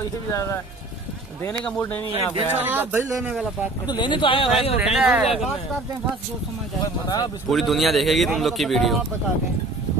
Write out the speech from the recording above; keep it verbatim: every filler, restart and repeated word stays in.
ये भी ज्यादा है। देने का मूड नहीं है आपका। आप भाई लेने वाला बात तो लेने तो आया भाई, और टाइम हो जाएगा। बात करते हैं बस जो समझ आए। पूरी दुनिया देखेगी तुम लोग की वीडियो। आप बता दें।